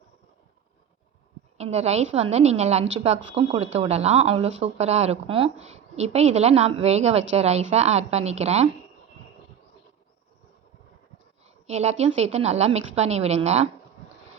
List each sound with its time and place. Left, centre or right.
1.5 s speech: right
11.4 s a woman's voice: right